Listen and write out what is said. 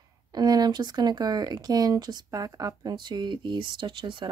And then I'm just going to go again just back up into these stitches that